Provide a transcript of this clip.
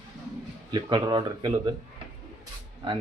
फ्लिपकार्टवर ऑर्डर केलं होतं. आणि.